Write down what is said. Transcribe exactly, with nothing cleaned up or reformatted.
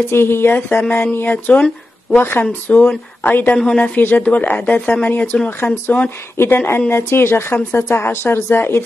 هي ثمانية وخمسون. أيضا هنا في جدول الأعداد ثمانية وخمسون. إذن النتيجة خمسة عشر زائد.